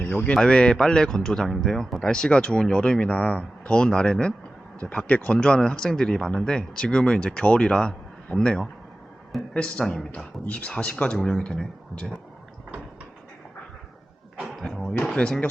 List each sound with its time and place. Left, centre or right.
0.0 s speech: left
0.3 s speech: centre
10.1 s speech: left
14.5 s a sound: centre
15.0 s speech: centre